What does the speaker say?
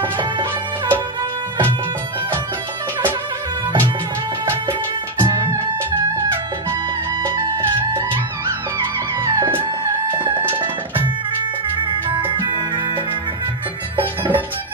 (no speech)